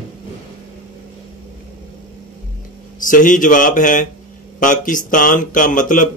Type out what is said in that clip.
सही जवाब है पाकिस्तान का मतलब।